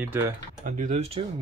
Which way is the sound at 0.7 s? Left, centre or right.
Right.